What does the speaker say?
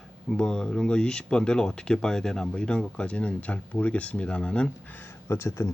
뭐 이런 거 20번대를 어떻게 봐야 되나 뭐 이런 것까지는 잘 모르겠습니다만은 어쨌든.